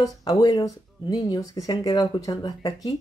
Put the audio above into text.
Abuelos, niños que se han quedado escuchando hasta aquí.